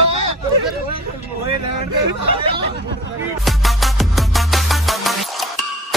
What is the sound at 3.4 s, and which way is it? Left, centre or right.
Music, centre.